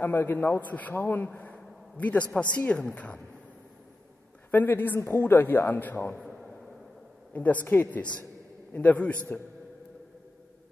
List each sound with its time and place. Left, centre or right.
0.0 s a man's voice: left
4.5 s a man's voice: left
6.1 s a sound: centre
7.3 s a man's voice: left